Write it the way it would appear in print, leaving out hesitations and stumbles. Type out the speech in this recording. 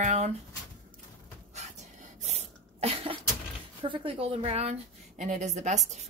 Brown. Hot. Perfectly golden brown, and it is the best.